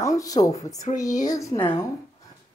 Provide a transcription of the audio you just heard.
Council for 3 years now.